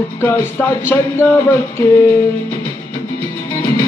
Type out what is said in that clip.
Sta gente perché.